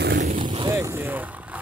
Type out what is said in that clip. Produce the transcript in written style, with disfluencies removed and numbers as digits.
Heck yeah.